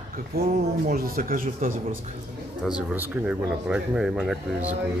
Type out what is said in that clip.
Какво може да се каже в тази връзка? Тази връзка ние го направихме, има някакви законодателни.